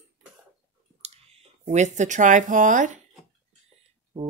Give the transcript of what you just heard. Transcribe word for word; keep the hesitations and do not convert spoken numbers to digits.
With the tripod.